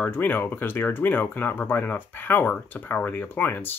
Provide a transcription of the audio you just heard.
Arduino because the Arduino cannot provide enough power to power the appliance.